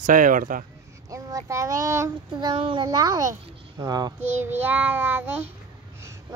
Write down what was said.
څه یې ورته؟ ورته وایي زموږ لارې. چې بیا راځي.